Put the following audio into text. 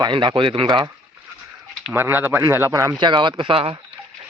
पाणी दाखवते तुमका. मरणाचं पाणी झाला, पण आमच्या गावात कसा.